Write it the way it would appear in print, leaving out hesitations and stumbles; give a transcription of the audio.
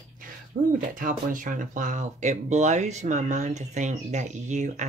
Ooh, that top one's trying to fly off. It blows my mind to think that you